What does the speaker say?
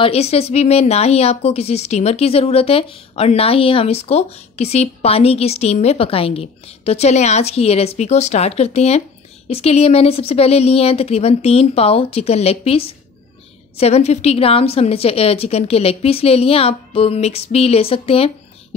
और इस रेसिपी में ना ही आपको किसी स्टीमर की ज़रूरत है और ना ही हम इसको किसी पानी की स्टीम में पकाएंगे। तो चलें आज की ये रेसिपी को स्टार्ट करते हैं। इसके लिए मैंने सबसे पहले लिए हैं तकरीबन 3 पाव chicken leg piece. 750 grams हमने चिकन के लेग पीस ले लिए हैं। आप मिक्स भी ले सकते हैं।